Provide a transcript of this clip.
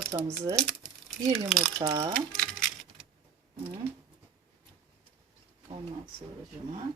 Yumurtamızı, bir yumurta. Ondan sonra.